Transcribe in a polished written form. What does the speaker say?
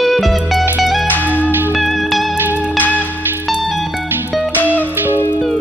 (no speech)